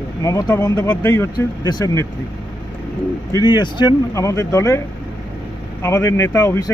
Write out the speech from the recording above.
মমতা বন্দ্যোপাধ্যায় হচ্ছে দেশের নেত্রী। তিনি এসছেন আমাদের দলে, আমাদের নেতা অভিষেক।